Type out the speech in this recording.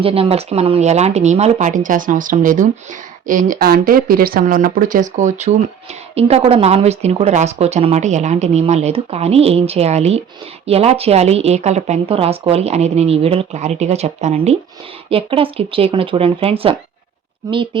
నెంబర్స్కి మనం ఎలాంటి నియమాలు పాటించాల్సిన అవసరం లేదు. అంటే పీరియడ్స్ సమయంలో ఉన్నప్పుడు చేసుకోవచ్చు, ఇంకా కూడా నాన్ వెజ్ తిని కూడా రాసుకోవచ్చు అనమాట. ఎలాంటి నియమాలు లేదు. కానీ ఏం చేయాలి, ఎలా చేయాలి, ఏ కలర్ పెన్తో రాసుకోవాలి అనేది నేను ఈ వీడియోలో క్లారిటీగా చెప్తానండి. ఎక్కడా స్కిప్ చేయకుండా చూడండి ఫ్రెండ్స్. మీ